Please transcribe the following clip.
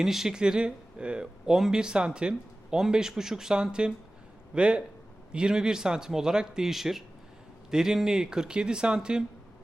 Genişlikleri 11 santim, 15,5 santim ve 21 santim olarak değişir. Derinliği 47 santim.